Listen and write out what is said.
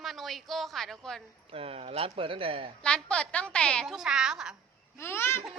มาโนอิโก้ค่ะทุกคน ร้านเปิดตั้งแต่ ร้านเปิดตั้งแต่ 6โมงเช้าค่ะ